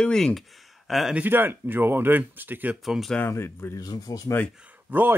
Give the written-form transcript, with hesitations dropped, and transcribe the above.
Doing. And if you don't enjoy what I'm doing, stick a thumbs down. It really doesn't force me. Right.